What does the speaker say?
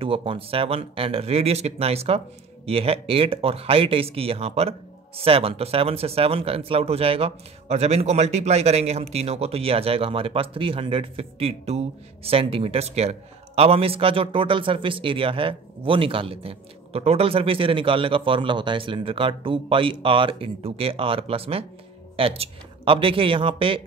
2/7 and radius कितना है इसका, ये है 8 और हाइट है इसकी यहाँ पर 7, तो 7 से 7 कैंसिल आउट हो जाएगा और जब इनको मल्टीप्लाई करेंगे हम तीनों को तो ये आ जाएगा हमारे पास 352 सेंटीमीटर स्क्वायर। अब हम इसका जो total surface area है वो निकाल लेते हैं। तो total surface area निकालने का फॉर्मूला होता है सिलेंडर का 2 पाई are into के आर प्लस में एच। अब देखिए यहाँ पे